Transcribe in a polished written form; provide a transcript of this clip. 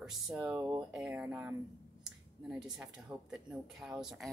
or so, and then I just have to hope that no cows or